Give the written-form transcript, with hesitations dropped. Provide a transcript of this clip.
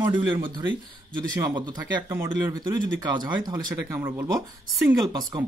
মডিউলের মধ্যেই যদি সীমাবদ্ধ থাকে, একটা মডিউলের ভিতরেই যদি কাজ হয়, তাহলে সেটাকে আমরা বলবো সিঙ্গেল পাস।